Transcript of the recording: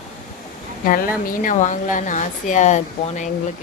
நல்லா மீனை வாங்கலான்னு ஆசையாக போனேன் எங்களுக்கு.